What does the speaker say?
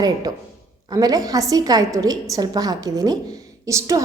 Carrot, ಆಮೇಲೆ ಹಸಿ ಕಾಯಿ ತುರಿ ಸ್ವಲ್ಪ ಹಾಕಿದ್ದೀನಿ. ಇಷ್ಟು.